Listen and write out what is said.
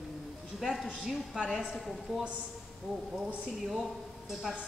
Gilberto Gil parece que compôs ou auxiliou, foi parceiro.